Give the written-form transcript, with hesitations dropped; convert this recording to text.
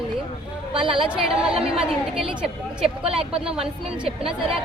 వాళ్ళు అలా చేయడం వల్ల మేము అది ఇంటికి వెళ్ళి చెప్పుకోలేకపోతున్నాం. వన్స్ మేము చెప్పినా సరే.